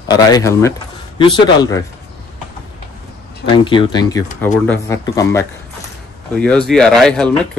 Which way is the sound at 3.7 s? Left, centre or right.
Centre.